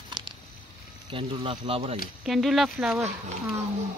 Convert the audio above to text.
कैंडुला flower है ये। कैंडुला flower. हाँ।